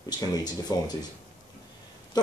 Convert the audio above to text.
which can lead to deformities. Dr.